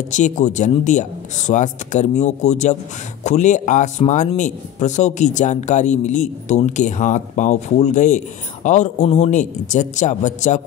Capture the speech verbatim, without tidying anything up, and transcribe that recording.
बच्चे को जन्म दिया। स्वास्थ्य कर्मियों को जब खुले आसमान में प्रसव की जानकारी मिली तो उनके हाथ पांव फूल गए और उन्होंने जच्चा बच्चा।